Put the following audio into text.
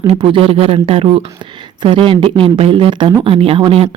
అని పూజారి గారు అంటారు. సరే అండి, నేను బయలుదేరుతాను అని అవని.